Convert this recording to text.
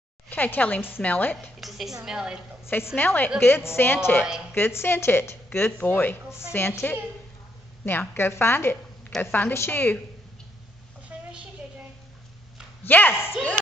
Okay, tell him smell it. You just say smell it. Say smell it. Good Good scent it. boy. Good scent it. Good boy. Scent it. Now go find it. Go find the shoe. Go find my shoe, JJ. Yes.